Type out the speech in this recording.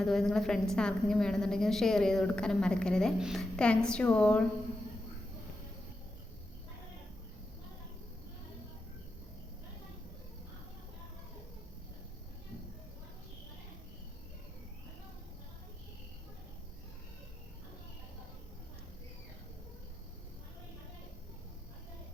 അതുപോലെ നിങ്ങളുടെ ഫ്രണ്ട്സിന് ആർക്കെങ്കിലും വേണമെന്നുണ്ടെങ്കിൽ ഷെയർ ചെയ്ത് കൊടുക്കാനും മറക്കരുത്. Thanks to all.